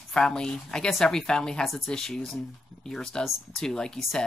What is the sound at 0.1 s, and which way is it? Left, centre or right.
Speech, centre.